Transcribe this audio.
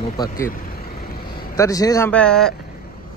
Mubakir. Kita di sini sampai.